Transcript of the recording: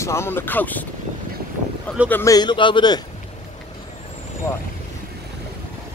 I'm on the coast. Look at me, look over there. Right.